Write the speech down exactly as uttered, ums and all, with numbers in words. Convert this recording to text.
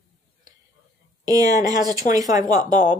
And it has a twenty-five watt bulb.